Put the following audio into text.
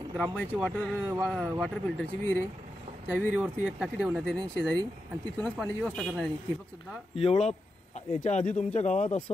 ग्रामपंचायतची water फिल्टरची विहीर आहे, त्या विहिरीवरती एक टाकी ठेवण्यात येणे शेजारी आणि तिथूनच पाण्याची व्यवस्था करण्यात येते. ठिबकसुद्धा. एवढा याच्या आधी तुमच्या गावात असं.